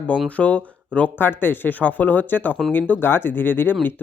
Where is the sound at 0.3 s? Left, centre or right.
Left.